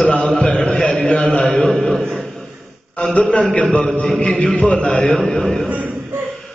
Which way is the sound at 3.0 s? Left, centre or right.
Left.